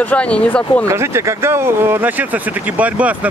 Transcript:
Задержание незаконно. Скажите, когда начнется все-таки борьба с